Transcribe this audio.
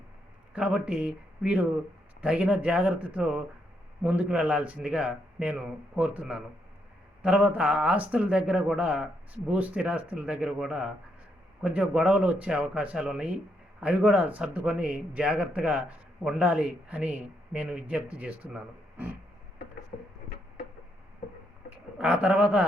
కాబట్టి వీరు తగిన జాగ్రత్తతో ముందుకు వెళ్ళాల్సిందిగా నేను కోరుతున్నాను. తర్వాత ఆస్తుల దగ్గర కూడా, భూస్థిరాస్తుల దగ్గర కూడా కొంచెం గొడవలు వచ్చే అవకాశాలు ఉన్నాయి. అవి కూడా సర్దుకొని జాగ్రత్తగా ఉండాలి అని నేను విజ్ఞప్తి చేస్తున్నాను. ఆ తర్వాత.